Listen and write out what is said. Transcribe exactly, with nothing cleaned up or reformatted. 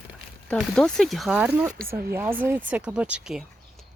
Так, досить гарно зав'язуються кабачки.